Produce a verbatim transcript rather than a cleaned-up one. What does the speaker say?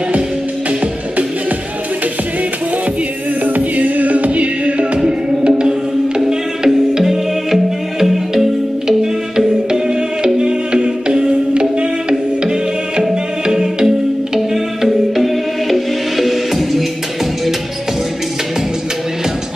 In love with the shape of you, you, you.